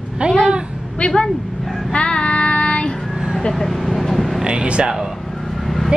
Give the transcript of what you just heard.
Hi na! Wiban! Hi! Ay, yung isa, oh.